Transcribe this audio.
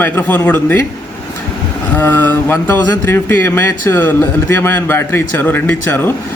Microphone కూడా ఉంది. 1350 mAh lithium ion battery ఇచ్చారు, రెండు ఇచ్చారు.